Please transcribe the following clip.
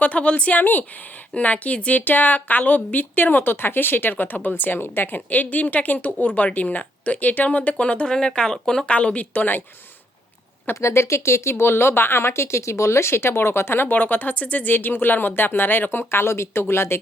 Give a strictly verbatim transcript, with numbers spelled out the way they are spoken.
কথা বলছি আমি, নাকি যেটা কালো বৃত্তের মতো থাকে সেটার কথা বলছি আমি? দেখেন, এই ডিমটা কিন্তু উর্বর ডিম না, তো এটার মধ্যে কোনো ধরনের কালো কোনো কালো বৃত্ত নাই। আপনাদেরকে কে কি বললো বা আমাকে কে কি বললো সেটা বড় কথা না, বড় কথা হচ্ছে যে যে ডিমগুলোর মধ্যে আপনারা এরকম কালো বৃত্তগুলা দেখবেন।